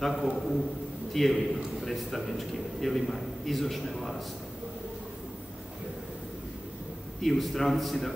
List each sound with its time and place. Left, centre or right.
0.0 s a man's voice: centre
7.2 s a man's voice: centre